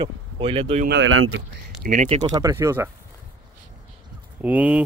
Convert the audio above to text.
Hoy les doy un adelanto. Y miren qué cosa preciosa. Un